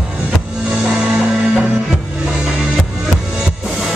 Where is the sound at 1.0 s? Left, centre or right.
Centre.